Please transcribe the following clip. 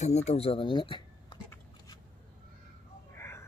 ꯏꯊꯟꯗ ꯇꯧꯖꯕꯅꯤꯅ꯫